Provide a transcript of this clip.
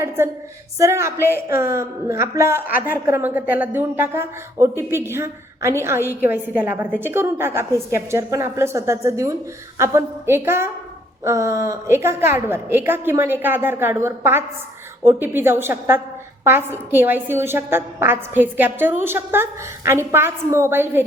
अडचण? सरळ आपला आधार क्रमांक त्याला देऊन टाका, OTP घ्या आणि eKYC त्या लाभार्थ्याचे करून टाका. फेस कॅप्चर पण आपलं स्वतःचं देऊन आपण एका कार्डवर, किमान एका आधार कार्डवर 5 OTP जाऊ शकतात, 5 KYC होऊ शकतात, 5 फेस कॅप्चर होऊ शकतात आणि 5 मोबाईल.